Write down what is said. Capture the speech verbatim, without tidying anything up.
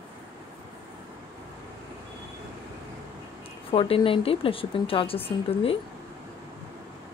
Fourteen ninety plus shipping charges ఉంటుంది.